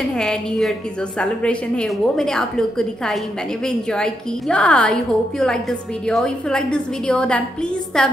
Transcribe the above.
है, new year की जो सेलिब्रेशन है वो मैंने आप लोग को दिखाई, मैंने भी एंजॉय की। Yeah, I hope you like this video. If you like this video then please.